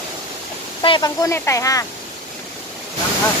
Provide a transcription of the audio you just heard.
Tay, panggunit tay ha.